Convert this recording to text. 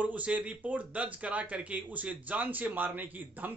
और उसे रिपोर्ट दर्ज करा करके उसे जान से मारने की धमकी।